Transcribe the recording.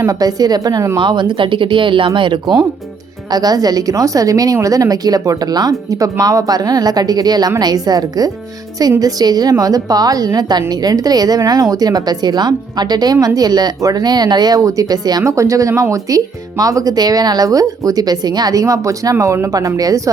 நம்ம பிசைகிறப்ப நல்ல மாவு வந்து கட்டி கட்டியாக இல்லாமல் இருக்கும். அதுக்காக ஜலிக்கிறோம். ஸோ ரிமைனிங் உள்ளதை நம்ம கீழே போட்டுடலாம். இப்போ மாவை பாருங்கள், நல்லா கட்டி கட்டியாக இல்லாமல் நைஸாக இருக்குது. ஸோ இந்த ஸ்டேஜில் நம்ம வந்து பால் இல்லைன்னா தண்ணி ரெண்டுத்தில் எதை வேணாலும் ஊற்றி நம்ம பிசையலாம். At a time வந்து உடனே நிறையா ஊற்றி பிசையாமல் கொஞ்சம் கொஞ்சமாக ஊற்றி மாவுக்கு தேவையான அளவு ஊற்றி பிசைங்க. அதிகமாக போச்சுன்னா நம்ம ஒன்றும் பண்ண முடியாது. ஸோ.